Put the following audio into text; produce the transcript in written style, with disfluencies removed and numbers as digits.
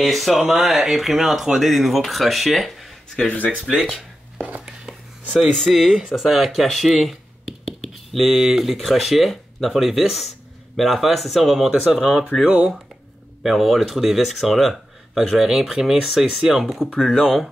Et sûrement imprimer en 3D des nouveaux crochets, ce que je vous explique. Ça ici, ça sert à cacher les crochets, dans le fond les vis. Mais l'affaire, c'est ça, on va monter ça vraiment plus haut. Ben, on va voir le trou des vis qui sont là. Fait que je vais réimprimer ça ici en beaucoup plus long.